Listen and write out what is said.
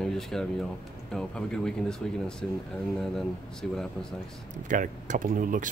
We just gotta, have a good weekend this weekend and then see what happens next. You've got a couple new looks.